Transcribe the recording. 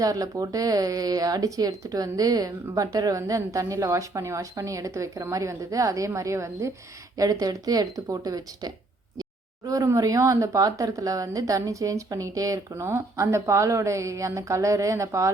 ஜாரில் போட்டு அடித்து எடுத்துகிட்டு வந்து பட்டரை வந்து அந்த தண்ணியில் வாஷ் பண்ணி வாஷ் பண்ணி எடுத்து வைக்கிற மாதிரி வந்தது. அதே மாதிரியே வந்து எடுத்து எடுத்து எடுத்து போட்டு வச்சுட்டேன். ஒரு ஒரு முறையும் அந்த பாத்திரத்தில் வந்து தண்ணி சேஞ்ச் பண்ணிக்கிட்டே இருக்கணும். அந்த பாலோட அந்த கலரு, அந்த பால்.